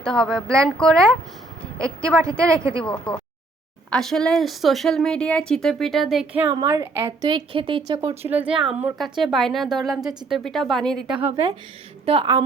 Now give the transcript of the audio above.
হবে। ব্লেন্ড করে একটি বাটিতে রেখে দিব। আসলে সোশ্যাল মিডিয়ায় চিতই পিঠা দেখে আমার এতই খেতে ইচ্ছা করছিল যে আম্মুর কাছে বায়না ধরলাম যে চিতই পিঠা বানিয়ে দিতে হবে। তো।